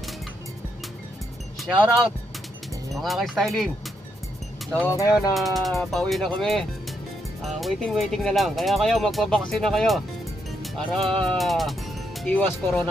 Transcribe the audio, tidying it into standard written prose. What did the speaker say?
Shout out mga ka-styling. So ngayon, pauwi na kami. Waiting waiting na lang. Kaya kayo magpabaksin na kayo para iwas corona.